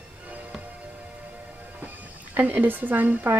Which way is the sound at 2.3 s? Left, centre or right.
Right.